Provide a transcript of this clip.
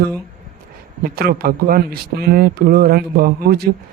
મિત્રો, ભગવાન વિષ્ણુને પીળો રંગ બહુ જ